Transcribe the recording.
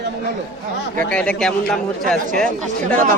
কাকা, এটা কেমন দাম হচ্ছে আজকে?